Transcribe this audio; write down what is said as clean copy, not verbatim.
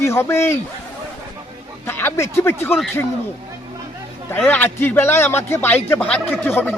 হবেই, তা বেশি বেশি করে খেয়ে নেবো। তাই রাত্রির বেলায় আমাকে বাড়িতে ভাত খেতে হবে।